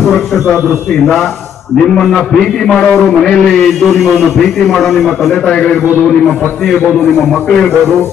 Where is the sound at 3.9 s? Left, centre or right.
Centre.